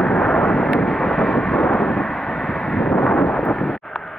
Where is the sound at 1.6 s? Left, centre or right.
Centre.